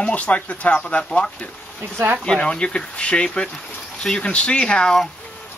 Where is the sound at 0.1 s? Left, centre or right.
Left.